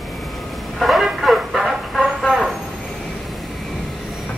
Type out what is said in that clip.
しばらくお待ちください。